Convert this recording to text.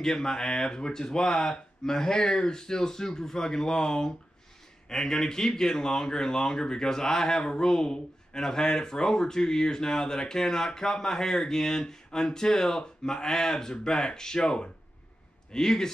Get my abs, which is why my hair is still super fucking long and gonna keep getting longer and longer, because I have a rule, and I've had it for over 2 years now, that I cannot cut my hair again until my abs are back showing. And you can